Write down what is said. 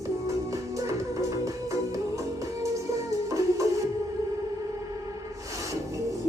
(no speech)